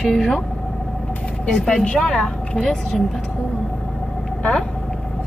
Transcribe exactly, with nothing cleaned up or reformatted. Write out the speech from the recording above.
Chez les gens? Il n'y a pas de gens là. Mais là, j'aime pas trop. Hein?